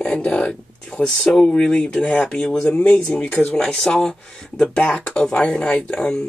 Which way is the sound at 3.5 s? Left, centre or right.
Centre.